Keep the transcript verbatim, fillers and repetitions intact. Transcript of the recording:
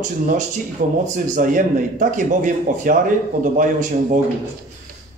Czynności i pomocy wzajemnej. Takie bowiem ofiary podobają się Bogu.